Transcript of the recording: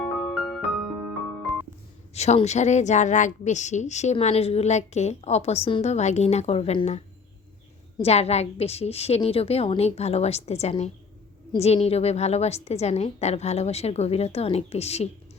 সংসারে যার রাগ বেশি সে মানুষগুলাকে অপছন্দ বা ঘৃণা করবেন না। যার রাগ বেশি সে নীরবে অনেক ভালোবাসতে জানে। যে নীরবে ভালোবাসতে জানে তার ভালোবাসার গভীরতা অনেক বেশি।